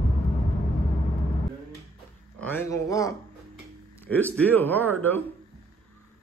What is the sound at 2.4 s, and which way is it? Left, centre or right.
Speech, centre.